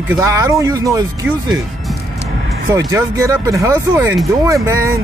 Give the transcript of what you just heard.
Because I don't use no excuses. So just get up and hustle and do it, man.